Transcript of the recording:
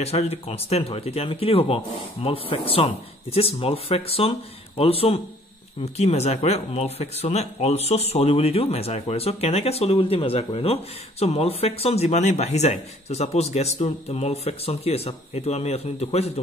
Pressure যদি constant হয়, তেতিয়া আমি কি লিখিব পাওঁ? Mole fraction. This is mole fraction also কি মেজাৰ কৰে? মল ফ্ৰেকশ্যনে অলছ' চলিবিলিটিও মেজাৰ কৰে। চ' কেনেকৈ চলিবিলিটি মেজাৰ কৰে নো? চ' মল ফ্ৰেকশ্যন যিমানেই বাঢ়ি যায়, চ' ছাপ'জ গেছটোৰ মল ফ্ৰেকশ্যন কি হৈছে, এইটো আমি অথনি দেখুৱাইছিলোঁ।